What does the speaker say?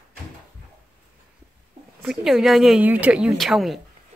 No, you tell me.